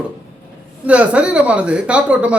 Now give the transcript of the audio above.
இந்த சரீரமானது காற்றோட்டமாக.